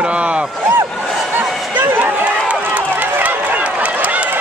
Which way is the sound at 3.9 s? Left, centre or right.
Right.